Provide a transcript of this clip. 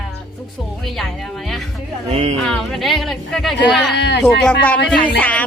สูงๆใหญ่ๆอะไรประมาณเนี้ย อืม มันได้ก็เลยคิดว่า ถูกรางวัลที่สาม